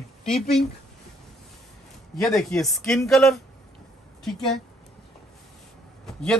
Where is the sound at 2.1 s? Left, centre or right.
Centre.